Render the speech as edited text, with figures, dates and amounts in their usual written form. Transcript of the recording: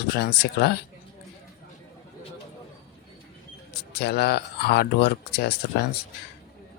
Friends ఇక్కడ చాలా hard work చేస్తారు ఫ్రెండ్స్.